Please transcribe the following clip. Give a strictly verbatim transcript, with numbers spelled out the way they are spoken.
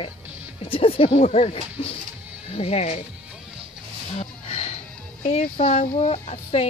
It doesn't work. Okay. If I were a